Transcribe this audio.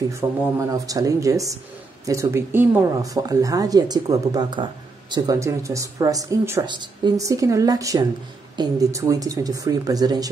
From all manner of challenges, it will be immoral for Alhaji Atiku Abubakar to continue to express interest in seeking election in the 2023 presidential.